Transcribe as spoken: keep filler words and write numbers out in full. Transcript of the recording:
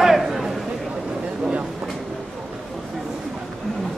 Ja.